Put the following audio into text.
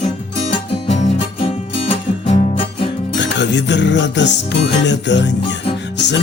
Така відрада споглядання за.